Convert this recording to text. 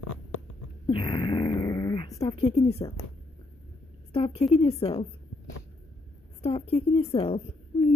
Stop kicking yourself. Stop kicking yourself. Stop kicking yourself.